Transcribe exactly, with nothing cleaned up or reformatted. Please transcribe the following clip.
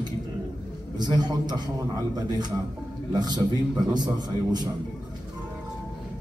כיפור, וזה חון תחון על בניך, לחשבים בנוסח הירושלמי.